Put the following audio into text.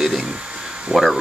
Whatever.